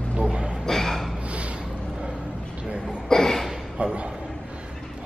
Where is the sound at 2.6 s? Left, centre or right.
Right.